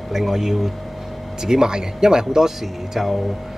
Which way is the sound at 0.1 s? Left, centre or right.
Centre.